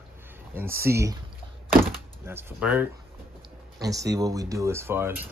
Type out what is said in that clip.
and see, that's for Bird, and see what we do as far as